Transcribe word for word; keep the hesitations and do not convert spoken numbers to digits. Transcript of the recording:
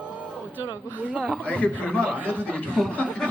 어쩌라고? 몰라요. 아, 이게 별말 안 해도 되게 좋아.